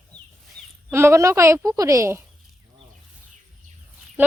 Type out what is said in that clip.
আমাকে নৌকা এই পুকুরে।